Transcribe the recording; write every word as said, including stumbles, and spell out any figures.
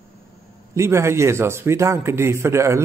Lieber Herr Jesus, wir danken dir für de.